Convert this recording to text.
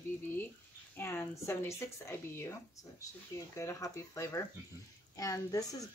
ABV and 76 IBU, so it should be a good hoppy flavor. And this is